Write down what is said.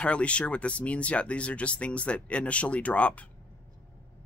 Entirely sure what this means yet. These are just things that initially drop.